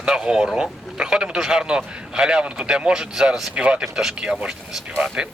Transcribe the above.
На гору. Приходимо дуже гарну галявинку, де можуть зараз співати пташки, а можуть і не співати.